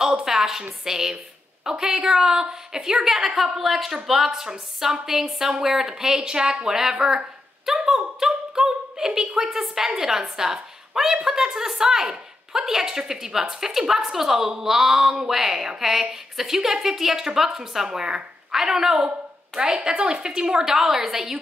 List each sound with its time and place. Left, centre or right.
0.0 s a woman's voice: centre